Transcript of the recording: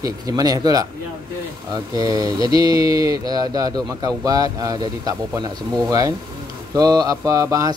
Kencing manis betul tak? Ya, betul. Okey, jadi dah duk makan ubat, jadi tak berapa nak sembuh kan. So apa Abang.